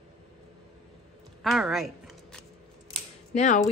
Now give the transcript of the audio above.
All right. Now we